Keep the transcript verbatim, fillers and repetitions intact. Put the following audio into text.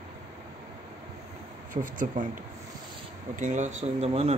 Fifth point. ஓகேங்களா? So இந்த மாதிரி நான்.